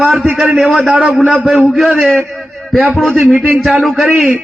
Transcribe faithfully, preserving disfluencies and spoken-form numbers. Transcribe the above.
સવારથી કરીને એવો દાડો ગુલાબભાઈ ઉગ્યો છે, પેપળુથી મીટિંગ ચાલુ કરી.